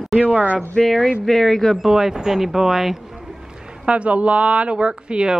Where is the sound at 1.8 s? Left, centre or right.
Centre.